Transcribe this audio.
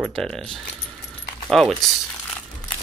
What that is. Oh, it's...